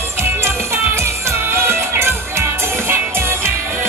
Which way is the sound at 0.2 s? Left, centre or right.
Right.